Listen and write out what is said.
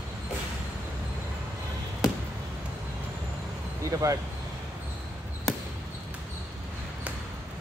Dito part.